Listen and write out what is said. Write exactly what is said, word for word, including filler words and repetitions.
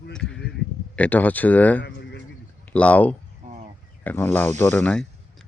এটা হচ্ছে যে লাউ, এখন লাউ ধরে নাই।